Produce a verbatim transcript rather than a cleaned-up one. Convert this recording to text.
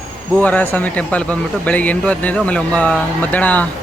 ಭೂವರಾಹ ಸ್ವಾಮಿ temple ಬಂದ್ಬಿಟ್ಟು ಬೆಳಗ್ಗೆ ಎಂಟು ಹದಿನೈದು, ಆಮೇಲೆ ಒಂಬ ಮಧ್ಯಾಹ್ನ.